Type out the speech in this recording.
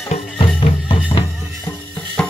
(no speech)